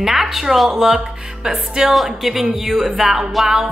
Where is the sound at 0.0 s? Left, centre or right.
Centre.